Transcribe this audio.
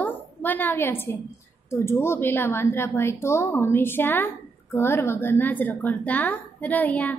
બનાવ્યા છે. તો જુઓ, પેલા વાંદરાભાઈ તો હંમેશા ઘર વગરના જ રખડતા રહ્યા.